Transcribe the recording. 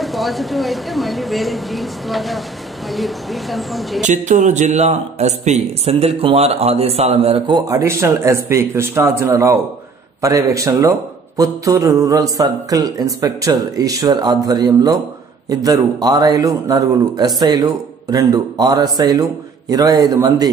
Positive అయితే మళ్ళీ వేరే జీన్స్ ద్వారా మళ్ళీ రీకన్ఫర్మ్ చేయాలి. చిత్తూరు జిల్లా ఎస్పీ సెంధిల్ కుమార్ ఆదేశాల మేరకు అడిషనల్ ఎస్పీ కృష్ణార్జునరావు పర్యవేక్షణలో Puttur rural circle inspector Eshwar ఆధ్వర్యంలో 2 ఆర్ఐలు, 4 ఎస్ఐలు, 2 ఆర్ఎస్ఐలు, 25 మంది.